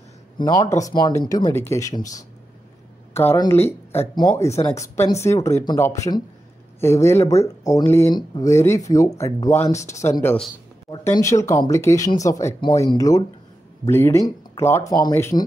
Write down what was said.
not responding to medications. Currently, ECMO is an expensive treatment option available only in very few advanced centers. Potential complications of ECMO include bleeding, clot formation.